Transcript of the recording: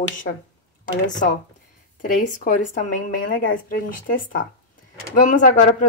Roxa. Olha só, três cores também bem legais pra gente testar. Vamos agora pro